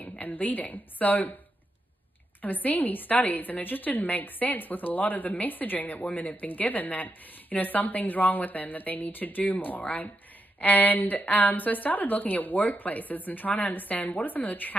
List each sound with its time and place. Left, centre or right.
0.2 s a woman's voice: left
2.4 s a woman's voice: left